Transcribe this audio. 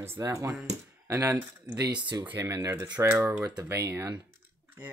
There's that one. And then these two came in there, the trailer with the van. Yeah.